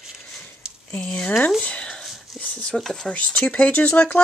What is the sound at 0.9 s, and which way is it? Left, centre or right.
Speech, centre.